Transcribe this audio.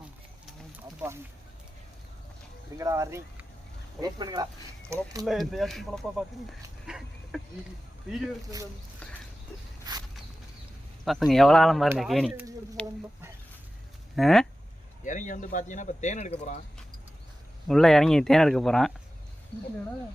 அப்பா இருங்கடா, வர்றீ, வெயிட் பண்ணுங்கடா. பொழப்புல எந்தையாச்சும் பொழப்பா பார்க்குறீங்க. வீடியோ எடுத்து. பாருங்க எவ்வளோ ஆழம் பாருங்க கேணி. ஆ? இறங்கி வந்து பார்த்தீங்கன்னா இப்போ தேன் எடுக்க போகிறான். உள்ளே இறங்கி தேன் எடுக்க போகிறான்.